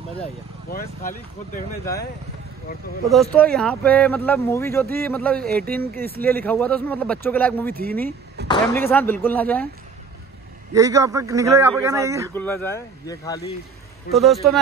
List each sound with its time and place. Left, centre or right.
0.7 s speech: left
3.1 s speech: centre
10.7 s a man's voice: centre
12.4 s speech: centre